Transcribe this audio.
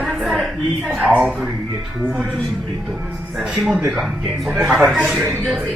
이 과업을 위해 도움을 주신 우리 또 팀원들과 함께 다 같이.